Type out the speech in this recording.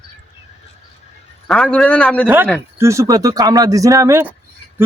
আমাকে দুটো দেন, আপনি দুটো নেন। তুই চুপ কর, তোর কামলা দিছি না আমি। তুই।